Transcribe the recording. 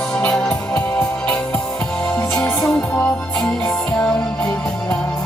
Gdzie są chłopcy z tamtych lat?